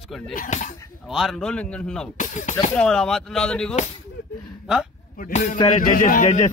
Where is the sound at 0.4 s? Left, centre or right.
Left.